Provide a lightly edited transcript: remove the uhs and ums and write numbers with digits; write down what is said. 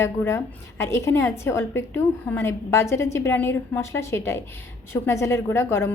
গুঁড়া, আর এখানে আছে অল্প একটু মানে বাজারের যে বিরিয়ানির মশলা সেটাই, শুকনা ঝালের গুঁড়া, গরম।